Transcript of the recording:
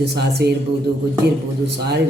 ಸಾಸಿವೆ ಇರ್ಬೋದು, ಗೊಜ್ಜು ಇರ್ಬೋದು, ಸಾರು.